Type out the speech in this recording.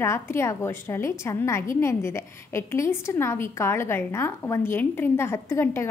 ರಾತ್ರಿ ಆಗುವಷ್ಟರಲ್ಲಿ ಚೆನ್ನಾಗಿ ನೆಂದಿದೆ. ಅಟ್ಲೀಸ್ಟ್ ನಾವು ಈ ಕಾಳುಗಳನ್ನ ಒಂದು 8ರಿಂದ 10 ಗಂಟೆಗಳ.